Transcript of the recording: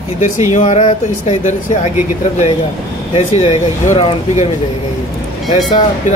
इधर से यूँ आ रहा है तो इसका इधर से आगे की तरफ जाएगा, ऐसे जाएगा, यूँ राउंड फिगर में जाएगा ये ऐसा। फिर।